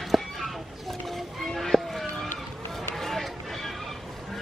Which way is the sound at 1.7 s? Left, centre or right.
Centre.